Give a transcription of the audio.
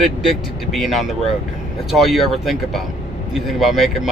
Addicted to being on the road. That's all you ever think about. You think about making